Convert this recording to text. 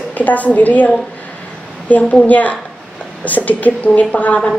Kita sendiri yang punya sedikit mungkin pengalaman.